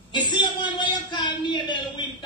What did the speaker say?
Di same one weh yuh call Mabel Winter